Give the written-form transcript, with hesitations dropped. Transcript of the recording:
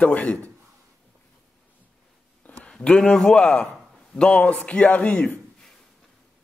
Tawhid. De ne voir dans ce qui arrive.